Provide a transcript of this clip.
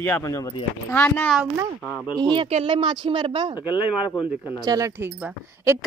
ये अपन जो बतिया के। हाँ ना, आउब ना। हाँ, बिल्कुल। यहीं अकेले माछी मरबा? अकेले ही मारा, कौन दिक्कत ना। चला ठीक बा। एक।